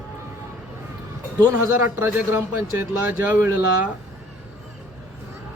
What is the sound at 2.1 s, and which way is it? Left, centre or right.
A man's voice, right.